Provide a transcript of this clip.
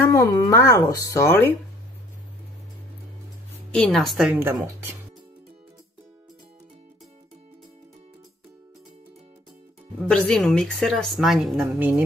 Samo malo soli i nastavim da mutim. Brzinu miksera smanjim na minimum.